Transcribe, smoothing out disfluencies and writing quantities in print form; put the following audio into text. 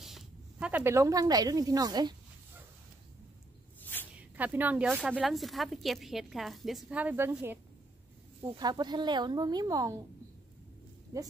พากันไปลงทางใดด้วยนี่พี่น้องเอ้ย ค่ะพี่น้อง เดี๋ยวสาวบุรีรัมย์สิพาไปเก็บเห็ดค่ะ เดี๋ยวสิพาไปเบิ่งเห็ด ปลูกผักบ่ทันแล้ว มันบ่มีหม่อง เดี๋ยว